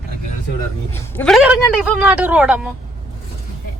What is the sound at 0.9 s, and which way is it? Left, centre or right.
Speech, centre.